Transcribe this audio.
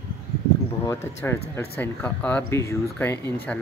बहुत अच्छा रिजल्ट है इनका, आप भी यूज़ करें इंशाअल्लाह।